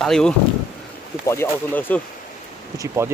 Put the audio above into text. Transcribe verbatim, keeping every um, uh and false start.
Ta liu, tôi bỏ đi ao xuống đó sư, tôi chỉ bỏ đi.